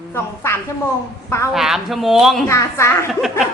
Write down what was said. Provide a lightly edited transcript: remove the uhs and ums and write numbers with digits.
2-3 ชั่วโมงเบา 3 ชั่วโมง จ้าซา